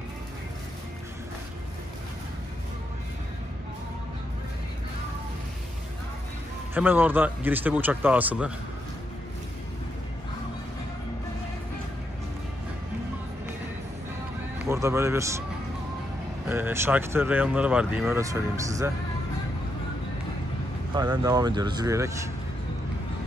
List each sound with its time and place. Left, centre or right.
6.7 s speech: centre
14.7 s speech: centre
16.4 s speech: centre
20.9 s speech: centre